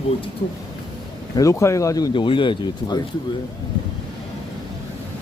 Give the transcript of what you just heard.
뭐 틱톡? 네, 녹화해가지고 이제 올려야죠, 아, 유튜브에. 유튜브에.